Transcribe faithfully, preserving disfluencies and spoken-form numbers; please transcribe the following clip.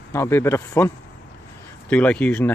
That'll be a bit of fun. I do like using the